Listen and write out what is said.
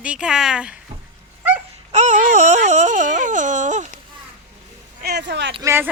ดีค่ะ โอ้โห แม่สวัสดี แม่